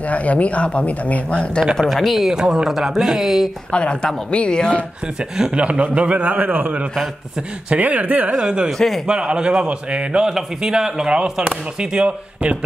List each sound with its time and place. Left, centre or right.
0.0 s speech: left
1.8 s speech: centre
3.7 s speech: left
5.5 s a man's voice: right
8.3 s speech: right
8.7 s speech: centre
9.0 s speech: right
10.2 s speech: centre